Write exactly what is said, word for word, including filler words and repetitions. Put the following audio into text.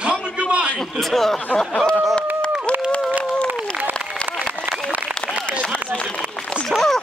Willkommen Gemeinde! Ja, ich weiß, was ihr wollt.